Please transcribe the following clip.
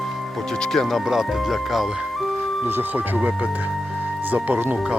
Потічки набрати для кави. Дуже хочу випити запарну каву.